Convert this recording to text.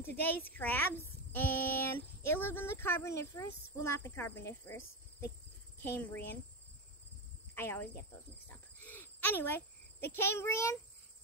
Today's crabs, and it lived in the Carboniferous. Well, not the Carboniferous, the Cambrian. I always get those mixed up. Anyway, the Cambrian.